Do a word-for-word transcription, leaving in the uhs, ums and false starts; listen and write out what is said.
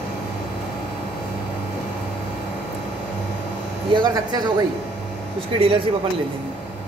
ये अगर सक्सेस हो गई तो उसकी डीलरशिप अपन ले लेंगे।